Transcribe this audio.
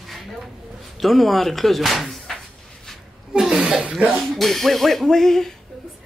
Don't worry, close your eyes. Wait, wait, wait, wait.